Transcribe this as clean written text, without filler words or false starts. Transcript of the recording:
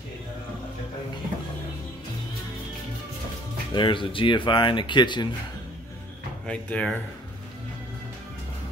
There's the GFI in the kitchen right there.